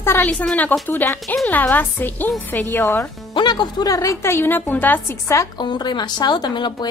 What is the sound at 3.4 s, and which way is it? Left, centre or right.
Speech, left.